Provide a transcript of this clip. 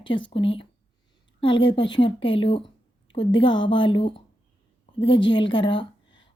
చేసుకుని 4-5 పచ్చిమిరపకాయలు, కొద్దిగా ఆవాలు, కొద్దిగా జీలకర్ర.